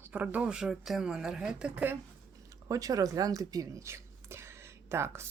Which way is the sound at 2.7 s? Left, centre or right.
Right.